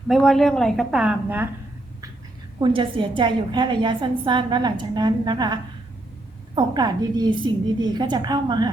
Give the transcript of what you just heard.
ไม่ว่าเรื่องอะไรก็ตามนะ คุณจะเสียใจอยู่แค่ระยะสั้นๆ แล้วหลังจากนั้นนะคะ โอกาสดีๆ สิ่งดีๆ ก็จะเข้ามาหา